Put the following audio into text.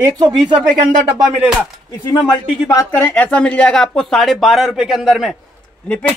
120 रुपए के अंदर डब्बा मिलेगा। इसी में मल्टी की बात करें, ऐसा मिल जाएगा आपको 12.5 रुपए के अंदर में। लिपस्टिक।